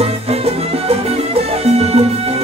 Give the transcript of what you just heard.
(no speech)